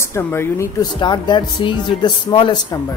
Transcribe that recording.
Number. You need to start that series with the smallest number.